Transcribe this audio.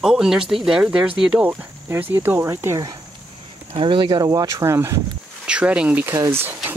Oh, and there's the adult. There's the adult right there. I really got to watch where I'm treading because